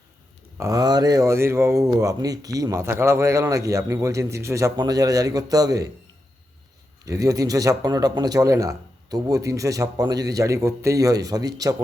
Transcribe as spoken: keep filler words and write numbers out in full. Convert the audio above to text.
আরে অধীরবাবু, আপনি কি মাথা খারাপ হয়ে গেল নাকি? আপনি বলছেন তিনশো ছাপ্পান্ন যারা জারি করতে হবে। যদিও তিনশো ছাপ্পান্ন টাপ্পান্ন চলে না, তবুও তিনশো ছাপ্পান্ন যদি জারি করতেই হয়, সদিচ্ছা।